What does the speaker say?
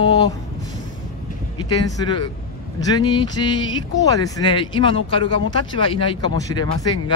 移転する12日以降はですね、今のカルガモたちはいないかもしれませんが。